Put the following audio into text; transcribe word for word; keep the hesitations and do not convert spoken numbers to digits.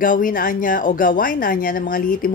Gawin na niya o gawain na niya ng mga lehitimo.